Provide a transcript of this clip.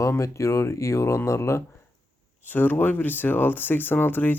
Devam ediyor iyi oranlarla. Survivor ise 6.86 rating.